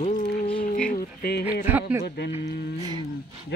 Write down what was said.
तेरा बदन।